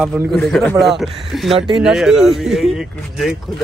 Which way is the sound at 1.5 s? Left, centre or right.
Centre.